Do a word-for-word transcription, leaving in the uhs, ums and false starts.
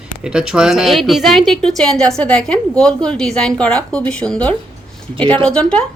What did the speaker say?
এটা ছয় আনা। এই ডিজাইনটা একটু চেঞ্জ আছে দেখেন, গোল গোল ডিজাইন করা, খুবই সুন্দর। এটার ওজনটা?